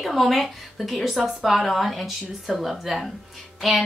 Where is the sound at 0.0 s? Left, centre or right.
Centre.